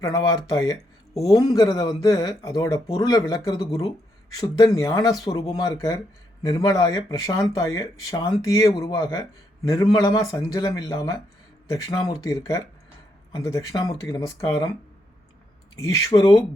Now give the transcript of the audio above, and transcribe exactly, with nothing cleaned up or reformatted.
பிரணவார்த்தாய, ஓம்ங்கிறத வந்து அதோட பொருளை விளக்குறது குரு. சுத்த ஞானஸ்வரூபமாக இருக்கார். நிர்மலாய பிரசாந்தாய, சாந்தியே உருவாக நிர்மலமாக சஞ்சலம் இல்லாமல் தட்சிணாமூர்த்தி இருக்கார். அந்த தட்சிணாமூர்த்திக்கு நமஸ்காரம். ஈஸ்வரோ.